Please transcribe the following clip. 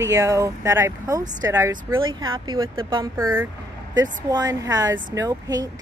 Video that I posted, I was really happy with the bumper. This one has no paint.